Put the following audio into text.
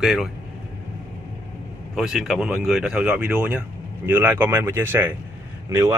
Ok rồi. Thôi xin cảm ơn mọi người đã theo dõi video nhé. Nhớ like, comment và chia sẻ. Nếu